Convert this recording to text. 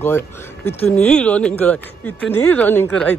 गयो, इतनी रनिंग कराई, इतनी रनिंग कराई।